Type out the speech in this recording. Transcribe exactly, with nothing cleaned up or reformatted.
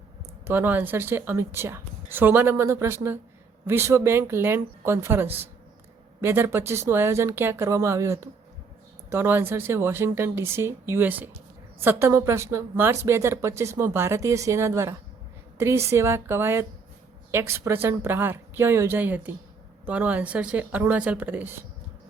તો આનો આન્સર છે અમિત શાહ. સોળમા નંબરનો પ્રશ્ન, વિશ્વ bank land conference બે હજાર પચીસનું આયોજન ક્યાં કરવામાં આવ્યું હતું? તો આનો આન્સર છે વોશિંગ્ટન ડીસી, યુએસએ. સત્તરમો પ્રશ્ન, માર્ચ બે હજાર પચીસમાં ભારતીય સેના દ્વારા ત્રિસેવા કવાયત એક્સ પ્રચંડ પ્રહાર ક્યાં યોજાઈ હતી? તો આનો આન્સર છે અરુણાચલ પ્રદેશ.